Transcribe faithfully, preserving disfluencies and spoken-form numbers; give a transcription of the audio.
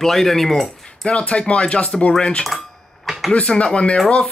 blade anymore. Then I'll take my adjustable wrench, loosen that one there off.